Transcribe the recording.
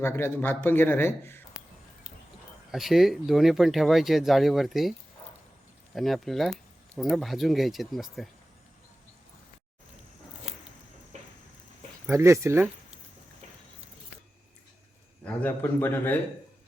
भाकरी अजून भात पण घेणार आहे. असे दोन्ही पण ठेवायचे आहेत जाळीवरती आणि आपल्याला पूर्ण भाजून घ्यायचे आहेत मस्त. भाजले असतील ना? आज आपण बनवलं आहे.